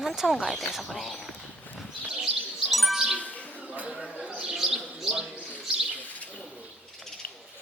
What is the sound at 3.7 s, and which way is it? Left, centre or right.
Chatter, right.